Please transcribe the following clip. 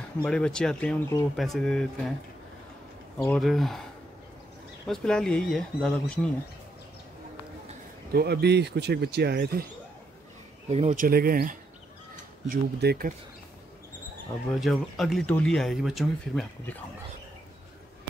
बड़े बच्चे आते हैं उनको पैसे दे देते हैं। और बस फ़िलहाल यही है, ज़्यादा कुछ नहीं है। तो अभी कुछ एक बच्चे आए थे लेकिन वो चले गए हैं जूब देखकर। अब जब अगली टोली आएगी बच्चों की फिर मैं आपको दिखाऊंगा।